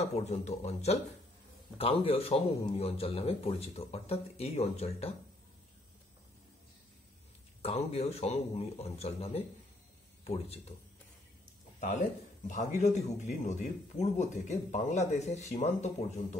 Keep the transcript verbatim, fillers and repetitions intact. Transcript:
পর্যন্ত অঞ্চল গাঙ্গেয় সমভূমি অঞ্চল নামে পরিচিত। অর্থাৎ এই অঞ্চলটা গাঙ্গেয় সমভূমি অঞ্চল নামে পরিচিত। তাহলে ভাগীরথী হুগলি নদীর পূর্ব থেকে বাংলাদেশের সীমান্ত পর্যন্ত।